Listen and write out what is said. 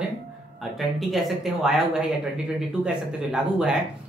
2020 कह सकते हैं वो आया हुआ है, या 2022 कह सकते हैं जो लागू हुआ है।